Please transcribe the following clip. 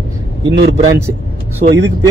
இன்னொரு branch. So இதுக்கு பேர்.